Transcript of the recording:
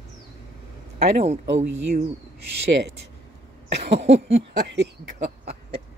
I don't owe you shit. Oh my God.